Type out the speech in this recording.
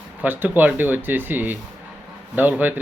First quality వచ్చేసి 55.